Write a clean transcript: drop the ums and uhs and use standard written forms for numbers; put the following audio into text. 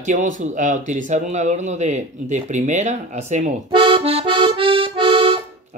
Aquí vamos a utilizar un adorno de primera. Hacemos.